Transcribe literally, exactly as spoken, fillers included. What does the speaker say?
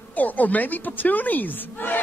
Or, or maybe Petunias.